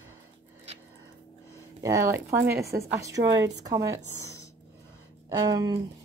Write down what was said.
Yeah, like planets, there's asteroids, comets.